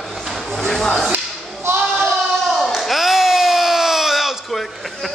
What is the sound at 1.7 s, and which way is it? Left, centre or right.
Speech, right.